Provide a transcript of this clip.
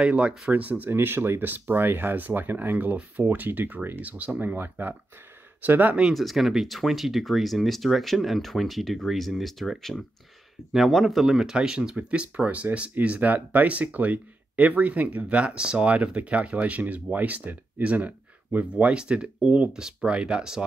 Like, for instance, initially the spray has like an angle of 40 degrees or something like that. So that means it's going to be 20 degrees in this direction and 20 degrees in this direction. Now, one of the limitations with this process is that basically everything that side of the calculation is wasted, isn't it? We've wasted all of the spray that side.